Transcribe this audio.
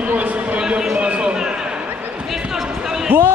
Пройдет бросок.